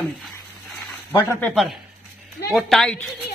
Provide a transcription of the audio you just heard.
Butter paper वो tight.